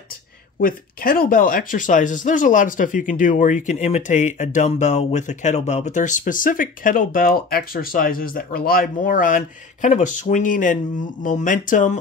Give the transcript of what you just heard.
With kettlebell exercises, there's a lot of stuff you can do where you can imitate a dumbbell with a kettlebell, but there's specific kettlebell exercises that rely more on kind of a swinging and momentum.